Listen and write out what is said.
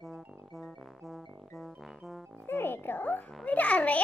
There you go. We got a rare.